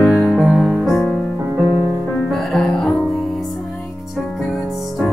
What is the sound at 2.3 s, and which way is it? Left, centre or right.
Music, centre.